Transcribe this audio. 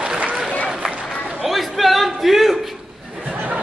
Always bet on Duke!